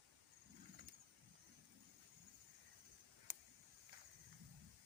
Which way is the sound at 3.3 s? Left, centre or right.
Right.